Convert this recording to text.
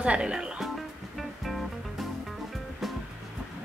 Vamos a arreglarlo.